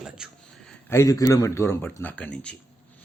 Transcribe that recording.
వెళ్ళచ్చు. 5 కిలోమీటర్ దూరం పడుతుంది అక్కడి నుంచి.